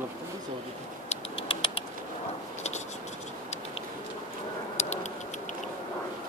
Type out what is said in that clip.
(no speech)